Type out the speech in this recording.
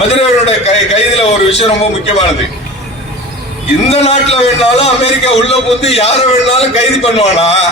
மதுரோட கைதுல ஒரு விஷயம் ரொம்ப முக்கியமானது. இந்த நாட்டுல வேணாலும் அமெரிக்கா உள்ள போது யார வேணாலும் கைது பண்ணுவானா?